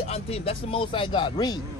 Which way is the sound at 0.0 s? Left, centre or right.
Left.